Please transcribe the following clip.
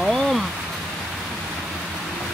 Tanom.